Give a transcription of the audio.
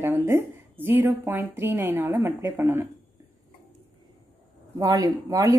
வந்து 0.39ஆல் மல்டிப்ளை பண்ணணும். வால்யூம்.